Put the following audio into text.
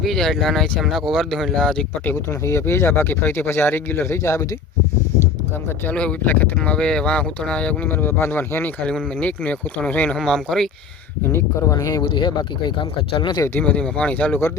પી જાય એટલે આના હિસાબે નાખો વરદ હોય એટલે આ જે પટ્ટી ઉતરણ થઈ પી જાય. બાકી ફરીથી પછી આ રેગ્યુલર થઈ જાય. આ બધી કામકાજ ચાલુ હોય ઉપલા ખેતરમાં. હવે વાં ઉતણા એક બાંધવાની હે નહીં, ખાલી હું નીકનું એક ઉતરણું છે એને હમ આમ કરી નીક કરવાની છે, એ બધું છે. બાકી કંઈ કામકાજ ચાલુ નથી. ધીમે ધીમે પાણી ચાલુ કરી.